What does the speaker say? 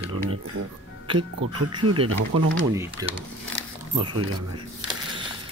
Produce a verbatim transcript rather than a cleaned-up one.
けどね、結構途中でね、他の方に行ってる。まあそういう話。